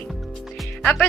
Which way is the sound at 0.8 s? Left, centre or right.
Left.